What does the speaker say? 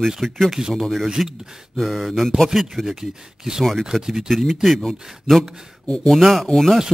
Des structures qui sont dans des logiques non-profit, je veux dire, qui sont à lucrativité limitée. Donc on a ce